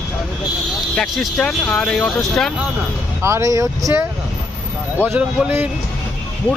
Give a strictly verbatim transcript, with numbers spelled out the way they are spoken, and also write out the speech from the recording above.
Taxi stand আর এই auto stand, আর এই হচ্ছে বজরংবলীর।